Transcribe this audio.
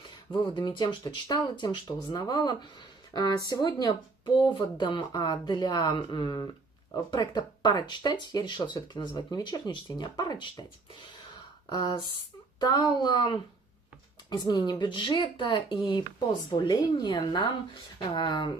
Выводами тем, что читала, тем, что узнавала. Сегодня поводом для проекта «Пора читать», я решила все-таки назвать не вечернее чтение, а «Пора читать», стало изменение бюджета и позволение нам.